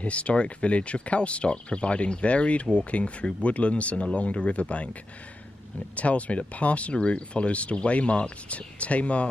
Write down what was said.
Historic village of Calstock, providing varied walking through woodlands and along the riverbank. And it tells me that part of the route follows the waymarked Tamar